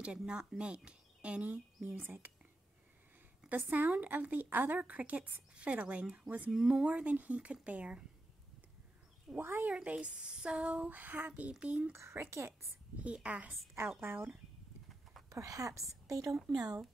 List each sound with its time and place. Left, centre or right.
0.0 s a woman's voice: centre; by 2.3 s right
3.4 s a woman's voice: right
6.5 s a woman's voice: centre
9.4 s speech: right
9.7 s a woman's voice: centre
11.9 s speech: right
13.0 s a woman's voice: right
15.2 s speech: right
16.1 s a woman's voice: right